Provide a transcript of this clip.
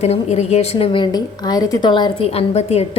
ഇറിഗേഷനും വേണ്ടി 1958.